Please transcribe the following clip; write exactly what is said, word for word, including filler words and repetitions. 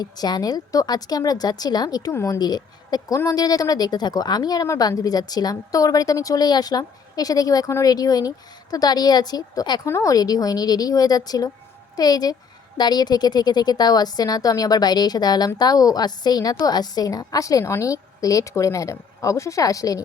Channel. তো আজকে আমরা যাচ্ছিলাম একটু মন্দিরে। তাই কোন মন্দিরে যাই তোমরা দেখতে থাকো। আমি আর আমার বান্ধবী যাচ্ছিলাম। তো ওর বাড়িতে আমি চলেই আসলাম। এসে দেখি ও এখনও রেডি হয়নি। তো দাঁড়িয়ে আছি, তো এখনও ও রেডি হয়নি, রেডি হয়ে যাচ্ছিলো। তো এই যে দাঁড়িয়ে থেকে থেকে থেকে তাও আসছে না। তো আমি আবার বাইরে এসে দাঁড়ালাম, তাও ও আসছেই না, তো আসছেই না। আসলেন অনেক লেট করে ম্যাডাম, অবশেষে আসলেনই।